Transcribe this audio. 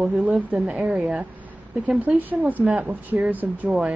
Who lived in the area. The completion was met with cheers of joy.